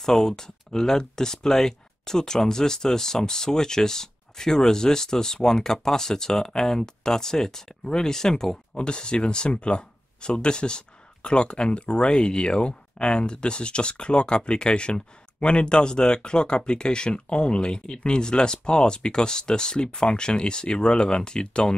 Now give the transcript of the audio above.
Cathode LED display, two transistors, some switches, a few resistors, one capacitor, and that's it. Really simple. Oh, this is even simpler. So this is clock and radio, and this is just clock application. When it does the clock application only, it needs less parts because the sleep function is irrelevant. You don't